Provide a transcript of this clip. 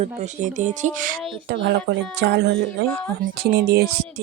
দুধ বসিয়ে দিয়েছি। দুধটা ভালো করে জাল হলে ওখানে চিনি দিয়ে।